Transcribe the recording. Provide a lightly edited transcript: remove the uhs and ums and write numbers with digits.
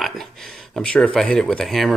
I'm sure if I hit it with a hammer